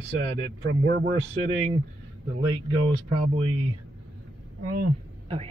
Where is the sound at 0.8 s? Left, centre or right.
Right.